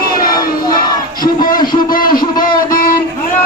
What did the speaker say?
শুভ শুভ শুভ দিন।